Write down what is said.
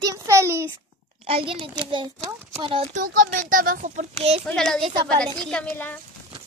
Feliz. ¿Alguien entiende esto? Bueno, tú comenta abajo por qué Un saludito para ti, Camila.